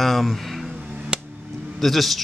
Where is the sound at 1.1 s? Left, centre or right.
Right.